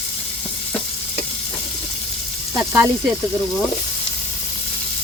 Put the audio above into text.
தக்காளி சேர்த்துக்கிருவோம்.